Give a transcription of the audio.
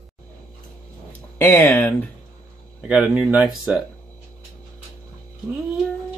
And I got a new knife set.